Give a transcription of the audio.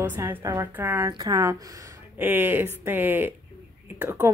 O sea, estaba acá,